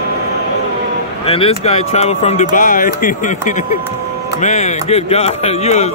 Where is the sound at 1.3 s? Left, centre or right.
Left.